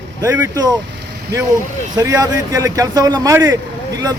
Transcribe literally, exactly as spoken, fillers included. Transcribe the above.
ದಯವಿಟ್ಟು ನೀವು ಸರಿಯಾದ ರೀತಿಯಲ್ಲಿ ಕೆಲಸವನ್ನು ಮಾಡಿ, ಇಲ್ಲ.